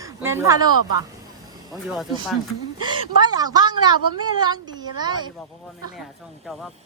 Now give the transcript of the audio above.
แม่นพะโลบ่ ผมอยู่เอาสู่ฟัง บ่อยากฟังแล้วบ่มีเรื่องดีเลย ว่าจะบอกพ่อแม่แม่ช่องเจ้าว่า